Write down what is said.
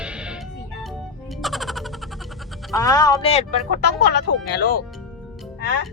สี่อัน อ๋อออมเล็ตมันต้องคนละถุงไงลูก ฮะ